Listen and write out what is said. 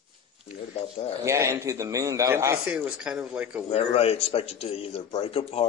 You heard about that? Yeah, Into the Moon. Didn't they say it was kind of like a weird... Everybody expected to either break apart.